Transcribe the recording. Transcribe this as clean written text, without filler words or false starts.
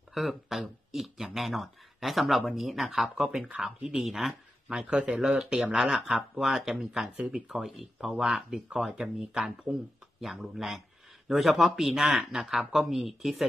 เพิ่มเติมอีกอย่างแน่นอน และสำหรับวันนี้นะครับก็เป็นข่าวที่ดีนะไมเคิลเซเลอร์เตรียมแล้วล่ะครับว่าจะมีการซื้อบิตคอยน์อีก เพราะว่าบิตคอยน์จะมีการพุ่งอย่างรุนแรง โดยเฉพาะปีหน้านะครับก็มีทฤษ